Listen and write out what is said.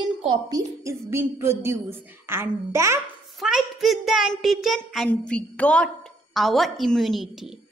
Copies is being produced and that fight with the antigen and we got our immunity.